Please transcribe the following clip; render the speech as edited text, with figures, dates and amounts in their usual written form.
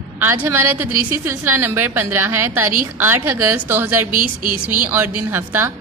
आज हमारा तदरीसी सिलसिला नंबर 15 है, तारीख 8 अगस्त 2020 ईस्वी और दिन हफ्ता।